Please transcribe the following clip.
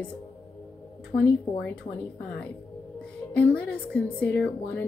24 and 25. And let us consider one